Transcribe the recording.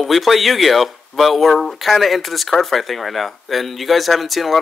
We play Yu-Gi-Oh, but we're kind of into this Cardfight thing right now, and you guys haven't seen a lot